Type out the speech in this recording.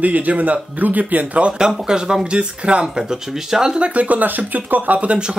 Jedziemy na drugie piętro, tam pokażę wam, gdzie jest Crumpet oczywiście, ale to tak tylko na szybciutko, a potem przechodzimy.